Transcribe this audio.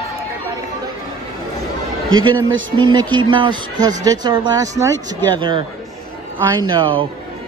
You're gonna miss me, Mickey Mouse, because it's our last night together. I know.